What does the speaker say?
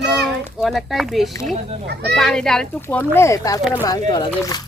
অনেকটাই বেশি, তো পানিটা আরেকটু কমলে তারপরে মাছ ধরা যাবে।